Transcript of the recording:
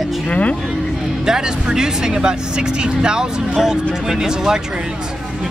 That is producing about 60,000 volts between these electrodes.